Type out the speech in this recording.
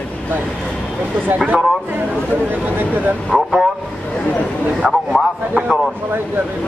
বিতরণ, রোপণ এবং মাস্ক বিতরণ।